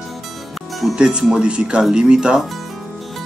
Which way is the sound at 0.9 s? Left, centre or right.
Centre.